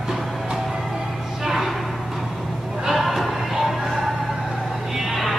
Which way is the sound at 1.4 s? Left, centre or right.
Centre.